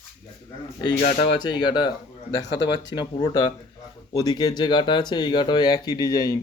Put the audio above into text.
এই গাটাও আছে, এই গাটা দেখাতে পারছি না পুরোটা। ওদিকের যে গাটা আছে এই গাটাও একই ডিজাইন।